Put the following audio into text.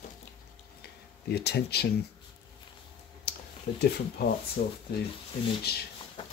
The attention that different parts of the image.